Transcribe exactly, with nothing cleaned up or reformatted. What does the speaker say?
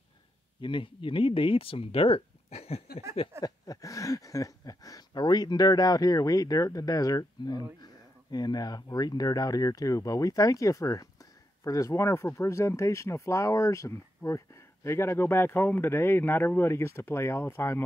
You need, you need to eat some dirt. We're eating dirt out here. We ate dirt in the desert, and, Oh, yeah. and uh, we're eating dirt out here too. But we thank you for, for this wonderful presentation of flowers, and we're they gotta go back home today. Not everybody gets to play all the time.